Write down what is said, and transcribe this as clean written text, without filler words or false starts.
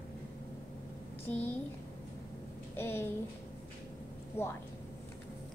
D A Y.